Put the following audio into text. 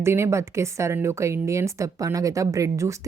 తినే బతికేస్తారండి ఒక ఇండియన్స్ తప్ప. నాకైతే ఆ బ్రెడ్ చూస్తే.